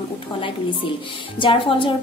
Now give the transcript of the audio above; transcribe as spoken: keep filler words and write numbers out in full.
উথলাই তুলিছিল, যাৰ ফলস্বৰূপে।